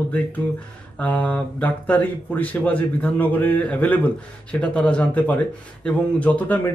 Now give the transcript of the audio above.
মধ্যে একটু ডাক্তারি পরিষেবা যে বিধাননগরে অ্যাভেলেবল সেটা তারা জানতে পারে এবং যতটা।